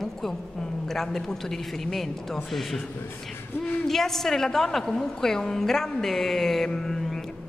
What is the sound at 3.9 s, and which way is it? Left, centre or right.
A woman's voice, centre.